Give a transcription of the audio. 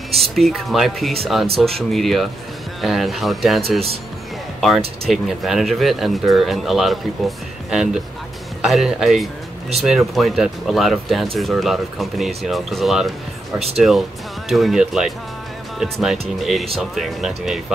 Speak my piece on social media and how dancers aren't taking advantage of it, and a lot of people, and I just made a point that a lot of dancers or a lot of companies, you know, because a lot of are still doing it like it's 1980 something, 1985.